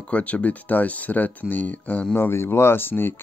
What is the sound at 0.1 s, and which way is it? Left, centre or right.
Speech, left.